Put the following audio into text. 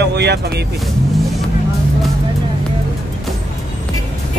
Kuya, pag-ipis.